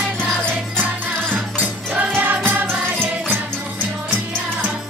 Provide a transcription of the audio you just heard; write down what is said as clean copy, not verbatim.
En la ventana, yo le hablaba y ella no me oía.